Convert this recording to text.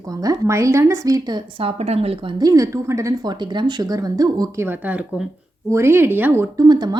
மைல்டான ஸ்வீட்டு சாப்பிட்றவங்களுக்கு வந்து இந்த 240 கிராம் சுகர் வந்து ஓகேவாக தான் இருக்கும். ஒரே அடியாக ஒட்டுமொத்தமாக.